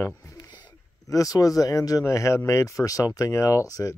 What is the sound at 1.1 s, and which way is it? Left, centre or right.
Speech, left.